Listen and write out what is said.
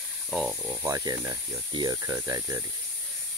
哦，我发现呢有第二颗在这里。